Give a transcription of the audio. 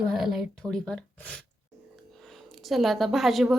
Light थोडीफार. चला आता भाजी.